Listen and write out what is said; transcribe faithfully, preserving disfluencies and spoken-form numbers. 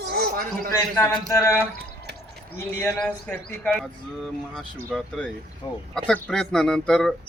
खूप प्रयत्नानंतर Indian spectacled. आज महाशिवरात्र आहे. हो. अथक प्रयत्नानंतर.